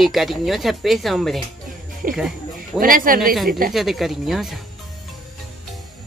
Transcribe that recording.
Cariñosa pesa, hombre. Una sonrisita. Una sonrisa de cariñosa.